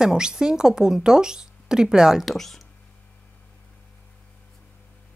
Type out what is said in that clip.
Hacemos 5 puntos triple altos.